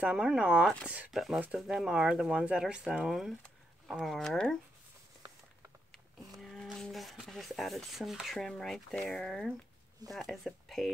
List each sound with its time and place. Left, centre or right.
0.0 s speech: centre
1.1 s speech: centre
6.3 s a sound: centre
7.2 s speech: centre